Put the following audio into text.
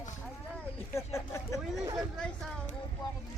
Uy, sunrise ah.